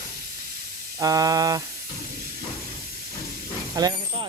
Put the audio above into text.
อะไรนะคุณต้อ